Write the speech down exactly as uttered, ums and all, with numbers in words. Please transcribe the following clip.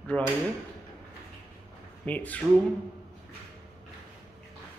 Dryer, maid's room.